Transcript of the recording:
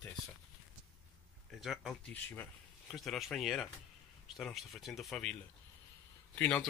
Altezza è già altissima. Questa è la sfagniera, stanno facendo faville. Qui un altro.